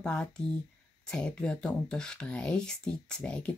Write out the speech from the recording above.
Die Zeitwörter unterstreichst, die zwei.